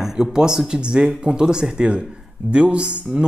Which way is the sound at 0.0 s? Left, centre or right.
Centre.